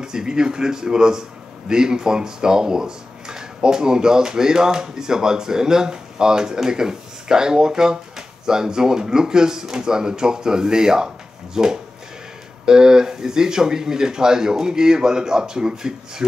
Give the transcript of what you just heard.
Videoclips über das Leben von Star Wars. Ob nun Darth Vader, ist ja bald zu Ende, als Anakin Skywalker, sein Sohn Lucas und seine Tochter Leia. So. Ihr seht schon, wie ich mit dem Teil hier umgehe, weil das absolut Fiktion